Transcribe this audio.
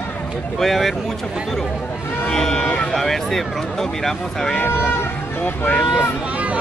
Puede haber mucho futuro y a ver si de pronto miramos a ver cómo podemos.